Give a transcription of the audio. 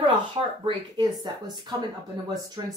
A heartbreak is that was coming up and it was.